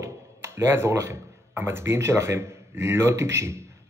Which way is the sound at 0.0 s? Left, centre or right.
Right.